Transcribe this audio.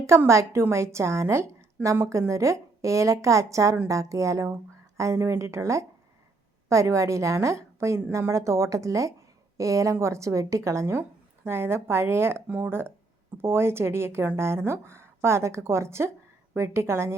Welcome back to my channel. നമുക്കിന്നൊരു ഏലക്ക അച്ചാർ ഉണ്ടാക്കിയാലോ? അതിന് വേണ്ടിയിട്ടുള്ള പരിപാടിയിലാണ്. അപ്പോൾ നമ്മുടെ തോട്ടത്തിലെ ഏലം കുറച്ച് വെട്ടിക്കളഞ്ഞു. അതായത് പഴയ മൂട് പോയ ചെടിയൊക്കെ ഉണ്ടായിരുന്നു. അപ്പോൾ അതൊക്കെ കുറച്ച് വെട്ടിക്കളഞ്ഞ്.